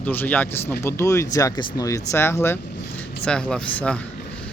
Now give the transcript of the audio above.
Дуже якісно будують, з якісної цегли. Цегла вся.